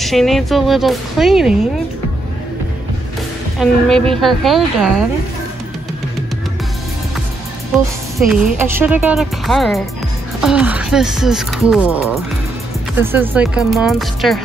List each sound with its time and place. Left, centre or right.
0.0 s speech: centre
3.5 s speech: centre
7.7 s speech: centre